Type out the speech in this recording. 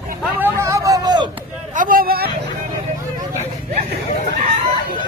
Abo, abo, abo, abo.